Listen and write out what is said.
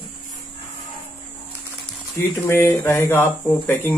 Kit में रहेगा आपको पैकिंग।